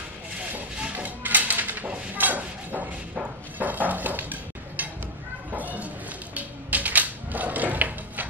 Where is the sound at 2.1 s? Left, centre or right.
Right.